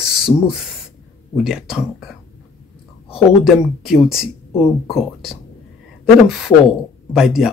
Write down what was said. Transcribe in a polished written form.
Smooth with their tongue. Hold them guilty, O God. Let them fall by their